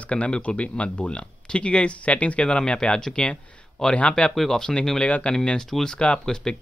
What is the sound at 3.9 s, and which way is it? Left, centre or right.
Speech, left.